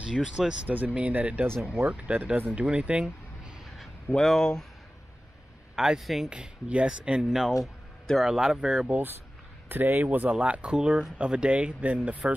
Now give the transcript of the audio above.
Useless? Does it mean that it doesn't work, that it doesn't do anything? Well, I think yes and no. There are a lot of variables. Today was a lot cooler of a day than the first.